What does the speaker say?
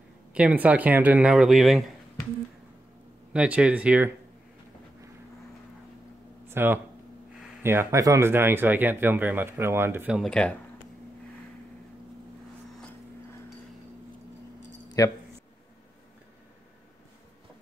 Came and saw Camden, now we're leaving. Nightshade is here. So, yeah, my phone is dying, so I can't film very much, but I wanted to film the cat. Yep.